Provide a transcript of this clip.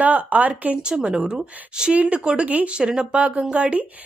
R ಕೆಂಚಮ್ಮನವರು, shield ಕೊಡುಗೆ ಶರಣಪ್ಪ ಗಂಗಾಡಿ.